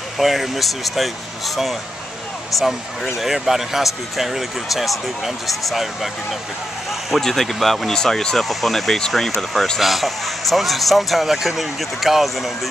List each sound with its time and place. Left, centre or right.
0.2 s speech: centre
2.6 s speech: centre
7.2 s speech: centre
7.9 s speech: centre
8.5 s speech: centre